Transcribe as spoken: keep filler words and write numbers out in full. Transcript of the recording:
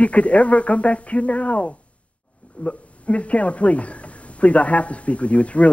He could ever come back to you now. Look, Miss Chandler, please. Please, I have to speak with you. It's really...